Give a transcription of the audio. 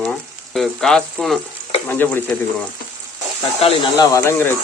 1/4 spoon மஞ்சள் பொடி சேர்த்துக்கிடுவோம். தக்காளி நல்லா வதங்குறதுக்கு.